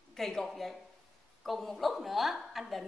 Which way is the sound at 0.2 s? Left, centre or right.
Centre.